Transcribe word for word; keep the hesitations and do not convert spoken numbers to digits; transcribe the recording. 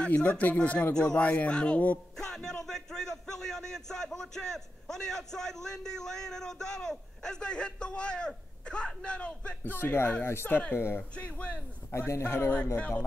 He looked like he was going to go by and whoop. Continental Victory, the filly on the inside for a chance. On the outside, Lindy Lane and O'Donnell as they hit the wire. Continental Victory. You see that I, I step. Uh, She wins. I then hit her the, the.